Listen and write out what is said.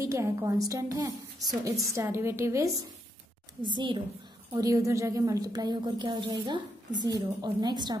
क्या है, कांस्टेंट है, so its derivative is 0 और ये उधर जाके मल्टीप्लाई होकर क्या हो जाएगा, 0। और नेक्स्ट।